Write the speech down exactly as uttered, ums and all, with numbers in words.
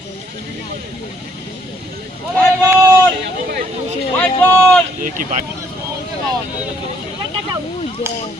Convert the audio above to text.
এ কি?